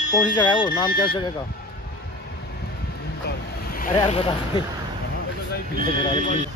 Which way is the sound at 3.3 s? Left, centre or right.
Left.